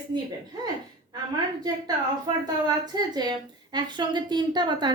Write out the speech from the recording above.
নেবেন। হ্যাঁ, আমার যে একটা অফার দেওয়া আছে যে একসঙ্গে তিনটা বা তার।